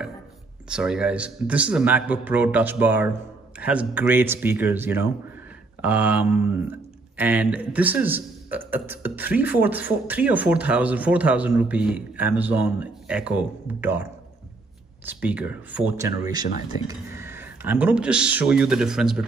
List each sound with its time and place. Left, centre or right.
0.7 s a man's voice: centre
15.0 s speech: centre